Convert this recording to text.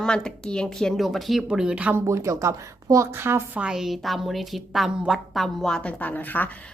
ำมันตะเกียงเทียนดวงประทีปหรือทำบุญเกี่ยวกับพวกค่าไฟตามมูลนิธิตามวัดตามวาต่างๆนะคะ